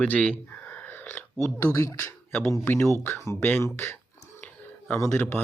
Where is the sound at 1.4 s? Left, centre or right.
Left.